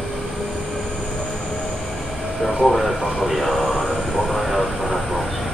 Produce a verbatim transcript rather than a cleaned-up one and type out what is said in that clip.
神戸三宮、東大から。